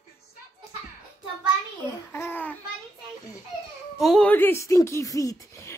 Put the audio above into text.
The bunny. The bunny say. Oh, the stinky feet.